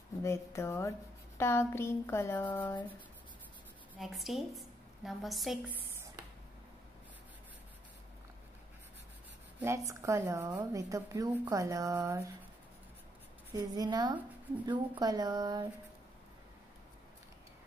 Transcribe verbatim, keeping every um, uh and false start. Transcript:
With the dark green color. Next is number six. Let's color with the blue color. This is in a blue color.